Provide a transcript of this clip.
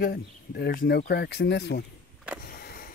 Good. There's no cracks in this one.